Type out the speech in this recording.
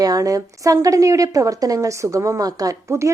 സംഘടനയുടെ പ്രവർത്തനങ്ങൾ സുഗമമാക്കാൻ പുതിയ